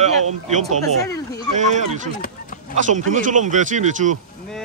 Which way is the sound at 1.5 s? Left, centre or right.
Centre.